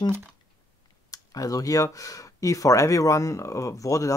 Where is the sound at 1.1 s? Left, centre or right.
Left.